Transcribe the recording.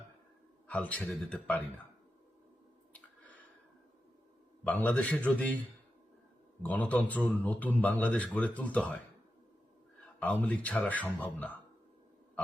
হাল ছেড়ে দিতে পারি না। বাংলাদেশে যদি গণতন্ত্র, নতুন বাংলাদেশ গড়ে তুলতে হয়, আওয়ামী লীগ ছাড়া সম্ভব না।